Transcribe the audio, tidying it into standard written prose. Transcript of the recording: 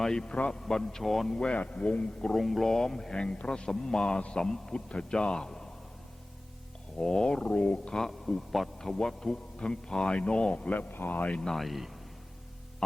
พระบัญชรแวดวงกรงล้อมแห่งพระสัมมาสัมพุทธเจ้า ขอโรคะอุปัทวทุกข์ทั้งภายนอกและภายใน